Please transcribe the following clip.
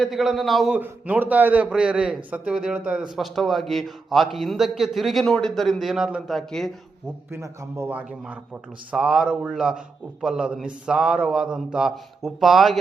ಸಂಗತಿಗಳನ್ನು ನಾವು ನೋಡ್ತಾ ಇದ್ದೇವೆ ಪ್ರಿಯರೇ. ಸತ್ಯವೇದ ಹೇಳ್ತಾ ಇದೆ ಸ್ಪಷ್ಟವಾಗಿ, ಆಕೆ ಹಿಂದಕ್ಕೆ ತಿರುಗಿ ನೋಡಿದ್ದರಿಂದ ಏನಾದ್ಲಂತ ಆಕೆ ಉಪ್ಪಿನ ಕಂಬವಾಗಿ ಮಾರ್ಪಟ್ಲು. ಸಾರವುಳ್ಳ ಉಪ್ಪಲ್ಲ, ಅದು ನಿಸ್ಸಾರವಾದಂಥ ಉಪ್ಪಾಗಿ.